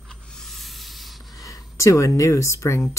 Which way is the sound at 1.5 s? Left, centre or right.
Left.